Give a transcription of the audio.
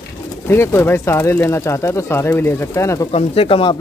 ठीक है, कोई भाई सारे लेना चाहता है तो सारे भी ले सकता है ना। तो कम से कम आप।